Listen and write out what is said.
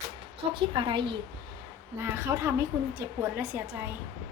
เขาคิดอะไรอีก นะเขาทำให้คุณเจ็บปวดและเสียใจ